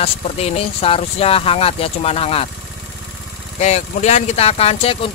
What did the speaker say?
Seperti ini, seharusnya hangat ya, cuman hangat. Oke, kemudian kita akan cek.